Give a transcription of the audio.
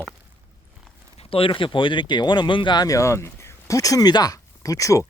또 이렇게 보여드릴게요. 이거는 뭔가 하면 부추입니다. 부추.